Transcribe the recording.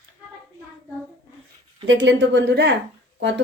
দেখলেন তো বন্ধুরা কত।